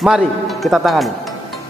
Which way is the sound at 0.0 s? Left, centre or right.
Centre.